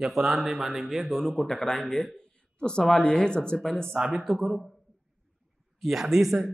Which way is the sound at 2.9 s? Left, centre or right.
Centre.